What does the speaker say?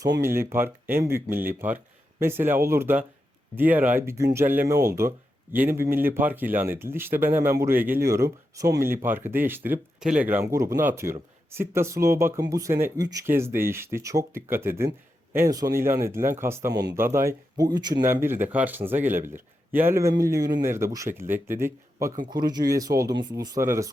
Son Milli Park, en büyük milli park. Mesela olur da diğer ay bir güncelleme oldu. Yeni bir milli park ilan edildi. İşte ben hemen buraya geliyorum. Son milli parkı değiştirip Telegram grubuna atıyorum. Cittaslow bakın bu sene 3 kez değişti. Çok dikkat edin. En son ilan edilen Kastamonu Daday. Bu üçünden biri de karşınıza gelebilir. Yerli ve milli ürünleri de bu şekilde ekledik. Bakın kurucu üyesi olduğumuz uluslararası